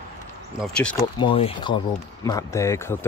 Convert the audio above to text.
I've just got my cardboard mat there because I